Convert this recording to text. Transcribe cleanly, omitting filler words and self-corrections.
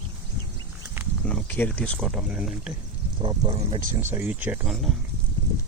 మనం కేర్ తీసుకోవటం ఏంటంటే ప్రాపర్ మెడిసిన్స్ అవి యూజ్ చేయటం వల్ల.